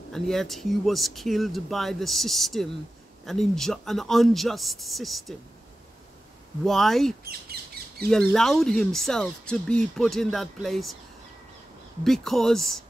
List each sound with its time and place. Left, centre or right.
0.1 s speech: centre
6.6 s speech: centre
7.8 s a sound: right
8.1 s speech: centre
12.0 s speech: centre